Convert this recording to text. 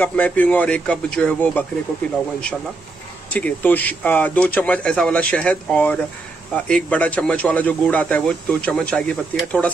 Cup मैं पीऊंगा और 1 cup जो है वो बकरे को पिलाऊंगा इंशाल्लाह, ठीक है। तो 2 चम्मच ऐसा वाला शहद और एक बड़ा चम्मच वाला जो गुड़ आता है वो 2 चम्मच चाय की पत्ती है। थोड़ा।